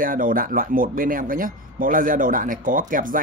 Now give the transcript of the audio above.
Đầu đạn loại 1 bên em các nhé. Mẫu laser đầu đạn này có kẹp dây.